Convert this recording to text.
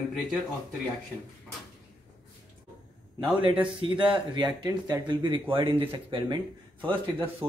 Temperature of the reaction. Now let us see the reactants that will be required in this experiment. First is the